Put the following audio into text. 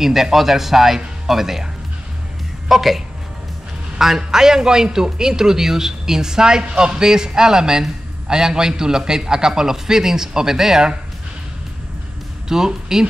In the other side over there. Okay, and I am going to introduce inside of this element, I am going to locate a couple of fittings over there to